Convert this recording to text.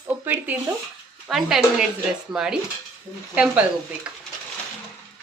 ಉಪ್ಪಿಟ್ಟು ತಿಂದು ಒಂದು 10 minutes rest ಮಾಡಿ ಟೆಂಪಲ್ಗೆ ಹೋಗ್ಬೇಕು.